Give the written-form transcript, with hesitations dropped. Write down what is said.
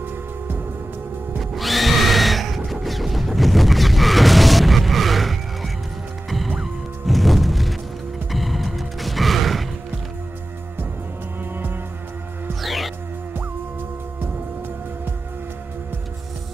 (no speech)